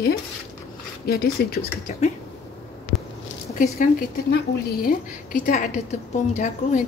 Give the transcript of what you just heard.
Ya. Biar dia sejuk sekejap eh. Okey, sekarang kita nak uli ya. Kita ada tepung jagung yang